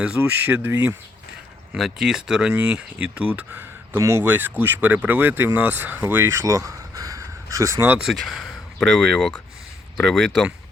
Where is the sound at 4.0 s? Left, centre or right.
Right.